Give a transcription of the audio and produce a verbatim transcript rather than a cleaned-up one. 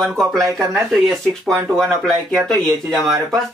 को अप्लाई करना है, तो ये six point one apply किया तो ये चीज हमारे पास।